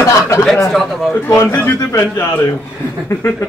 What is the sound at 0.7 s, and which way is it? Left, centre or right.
Speech, centre.